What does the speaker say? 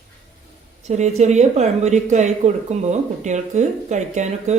ചെറിയ ചെറിയ പഴംപൊരിയൊക്കെ ആയി കൊടുക്കുമ്പോൾ കുട്ടികൾക്ക് കഴിക്കാനൊക്കെ.